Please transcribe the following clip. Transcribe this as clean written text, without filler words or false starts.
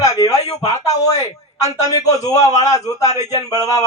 વેવાઈયું ભાતા હોય અને તમે કો જોવા વાળા જોતા રહી ગયા ને બળવા.